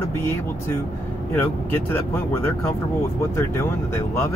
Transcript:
To be able to, get to that point where they're comfortable with what they're doing, that they love it.